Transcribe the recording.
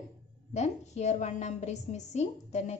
Then here one number is missing. The next.